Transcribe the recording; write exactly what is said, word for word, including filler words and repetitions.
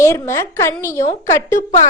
நேர்மை, கண்ணியம், கட்டுப்பாடு.